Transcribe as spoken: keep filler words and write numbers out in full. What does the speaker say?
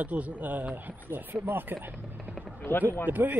Those at the, the fruit market. The, the booty.